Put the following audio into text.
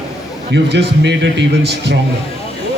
You've just made it even stronger.